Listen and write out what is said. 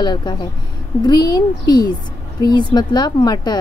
Colour का है। Green peas, peas मतलब मटर।